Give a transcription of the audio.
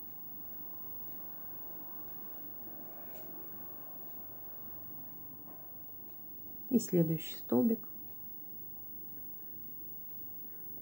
И следующий столбик.